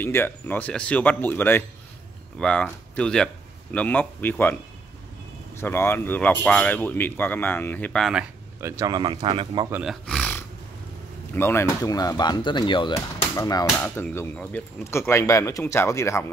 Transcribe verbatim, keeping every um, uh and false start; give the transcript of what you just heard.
Tĩnh điện nó sẽ siêu bắt bụi vào đây và tiêu diệt nấm mốc vi khuẩn. Sau đó được lọc qua cái bụi mịn qua cái màng HEPA này, ở trong là màng than nó không bóc ra nữa. Mẫu này nói chung là bán rất là nhiều rồi, bác nào đã từng dùng nó biết, cực lành bền, nói chung chả có gì để hỏng.